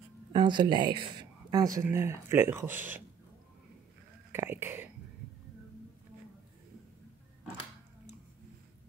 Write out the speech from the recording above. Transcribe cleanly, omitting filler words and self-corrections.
Aan zijn lijf, aan zijn vleugels. Kijk.